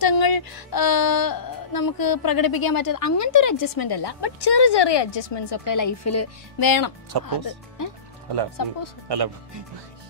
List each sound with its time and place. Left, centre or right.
0.0 s speech: left
6.6 s speech: left
9.1 s speech: right